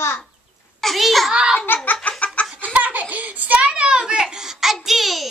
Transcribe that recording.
Three. Start over. A D.